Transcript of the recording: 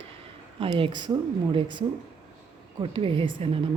ఆ eggs 3 eggs కొట్టి వేసేసాను అన్నమాట.